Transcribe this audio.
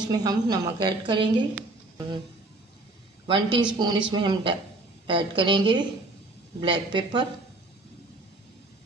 इसमें हम नमक ऐड करेंगे। 1 टीस्पून इसमें हम ऐड करेंगे ब्लैक पेपर।